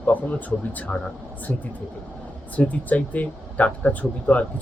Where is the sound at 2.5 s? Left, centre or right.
Left.